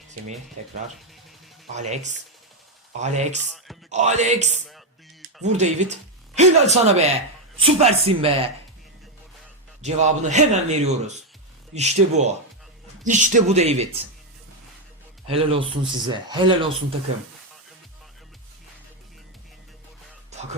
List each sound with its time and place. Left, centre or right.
1.7 s speech: centre
9.8 s speech: centre
15.3 s speech: centre